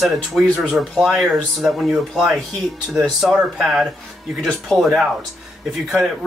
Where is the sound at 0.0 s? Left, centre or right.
Centre.